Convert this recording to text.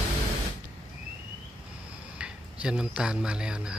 เจ้าน้ำตาลมาแล้วนะ